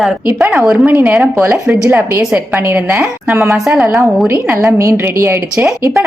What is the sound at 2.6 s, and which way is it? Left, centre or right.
Speech, right.